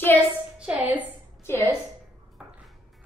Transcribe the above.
Cheers. Cheers. Cheers.